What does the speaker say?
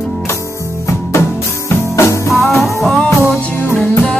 I'll hold you.